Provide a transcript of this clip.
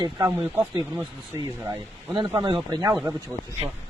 І вкрав мою кофту і вернувся до своєї зграї. Вони, напевно, його прийняли, вибачили чи що.